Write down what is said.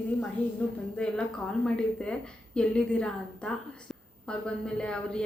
ಮಹಿ ಇನ್ನೂ ಬಂದೇ ಇಲ್ಲ. ಕಾಲ್ ಮಾಡಿದ್ದೆ ಎಲ್ಲಿದ್ದೀರಾ ಅಂತ. ಅವ್ರು ಬಂದಮೇಲೆ ಅವ್ರು.